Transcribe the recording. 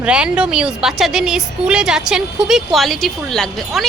Random use, বাচ্চাদের নিয়ে স্কুলে যাচ্ছেন, খুবই কোয়ালিটিফুল লাগবে, অনেক।